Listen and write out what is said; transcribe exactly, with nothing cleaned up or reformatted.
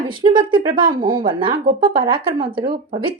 విష్ణు భక్తి ప్రభావము వలన గొప్ప పరాక్రమవంతుడు, పవిత్ర.